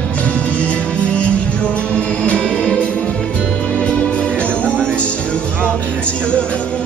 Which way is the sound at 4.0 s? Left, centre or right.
Left.